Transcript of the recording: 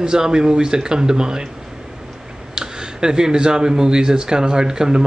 Zombie movies that come to mind. And if you're into zombie movies, it's kind of hard to come to mind.